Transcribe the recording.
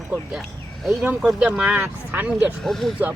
করবে, এইরকম করবে মাছ ছানগে সবুজ।